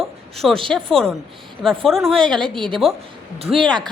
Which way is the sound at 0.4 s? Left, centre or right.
Centre.